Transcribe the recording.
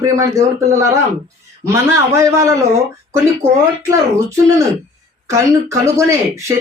ప్రియమైన దేవుని పిల్లలారా, మన అవయవాలలో కొన్ని కోట్ల రుచులను కనుగొనే.